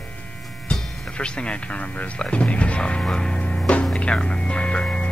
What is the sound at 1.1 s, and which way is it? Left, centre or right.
Speech, centre.